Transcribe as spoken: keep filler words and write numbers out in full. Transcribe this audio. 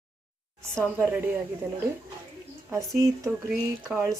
Sambar ready ಆಗಿದೆ ನೋಡಿ. ಹಸಿ ತೊಗರಿ ಕಾಳು.